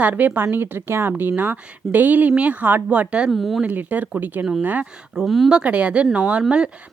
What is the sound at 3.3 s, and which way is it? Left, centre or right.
Speech, centre.